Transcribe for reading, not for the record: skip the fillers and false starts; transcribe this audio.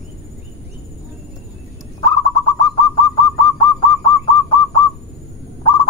(no speech)